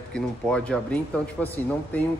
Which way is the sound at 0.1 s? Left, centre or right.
Centre.